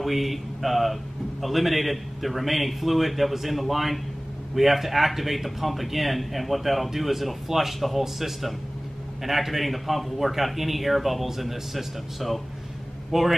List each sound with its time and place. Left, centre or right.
0.0 s a man's voice: centre